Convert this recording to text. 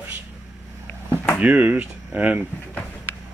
Used, and